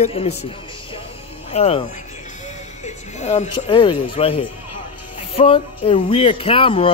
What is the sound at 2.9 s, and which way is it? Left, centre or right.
Speech, left.